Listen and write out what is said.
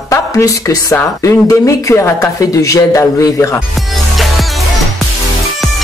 Pas plus que ça, une demi-cuillère à café de gel d'aloe vera.